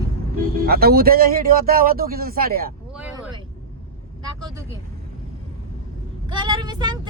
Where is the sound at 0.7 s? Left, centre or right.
Right.